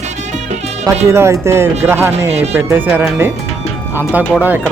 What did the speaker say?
పల్లకీలో అయితే విగ్రహాన్ని పెట్టేశారండి. అంతా కూడా ఇక్కడ.